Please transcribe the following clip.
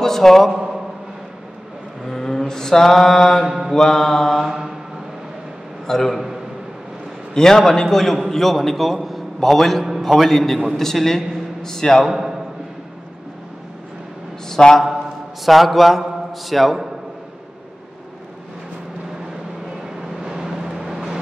छ साग्वारुन। यहाँ भनेको यो भनेको भवेल इन्डिङ हो, त्यसैले स्याउ साग्वा स्याउ।